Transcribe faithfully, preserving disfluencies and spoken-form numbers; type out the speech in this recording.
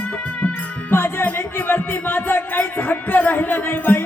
माझ्या लेकीवरती माझा काहीच हक्क राहिला नाही बाई.